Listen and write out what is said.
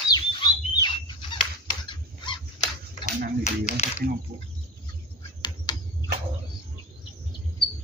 เอานั่งดีๆ ก่อนครับพี่น้อง